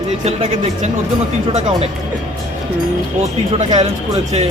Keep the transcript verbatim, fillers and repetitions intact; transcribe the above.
এই ছেলেটাকে দেখছেন, ওর জন্য তিনশো টাকা অনেক। ও তিনশো টাকা অ্যারেঞ্জ করেছে।